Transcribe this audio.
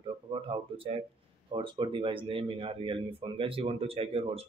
Talk about how to check hotspot device name in our Realme phone. Guys, you want to check your hotspot.